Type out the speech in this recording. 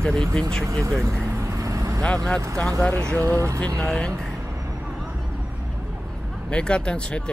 Կրիդին չգիտենք։ Լավ, մի հատ կանգ առի ժողովրդին նայենք։ Մեկա տենց հետ։